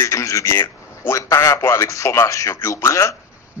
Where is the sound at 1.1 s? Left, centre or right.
Left.